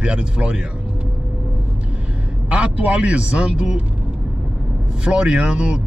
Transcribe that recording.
Rodoviária de Floriano. Atualizando Floriano.